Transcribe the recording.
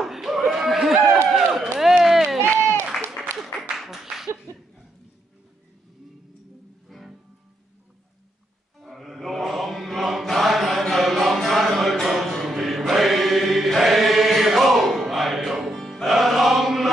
Hey! A long, long time and a long time ago to me way, hey ho, hi-yo. A long,